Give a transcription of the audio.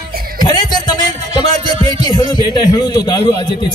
खरे जर तमेन तमार जर बेटी हेणू, बेटा हेणू तो दारू आजेती।